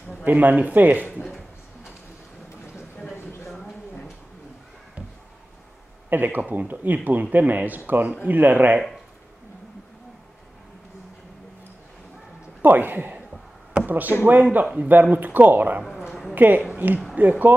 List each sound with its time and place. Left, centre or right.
0.2 s speech: right
3.4 s a sound: centre
6.0 s speech: right
12.6 s speech: right
16.1 s a sound: centre
16.3 s a woman's voice: right